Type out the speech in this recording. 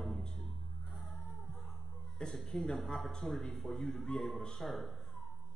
You to. It's a kingdom opportunity for you to be able to serve.